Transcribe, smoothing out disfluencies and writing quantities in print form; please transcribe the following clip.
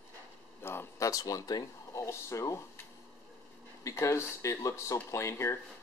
That's one thing. Also, because it looks so plain here,